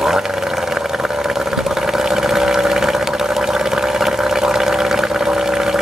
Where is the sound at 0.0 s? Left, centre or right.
Centre.